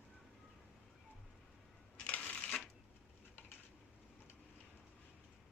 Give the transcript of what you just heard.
(no speech)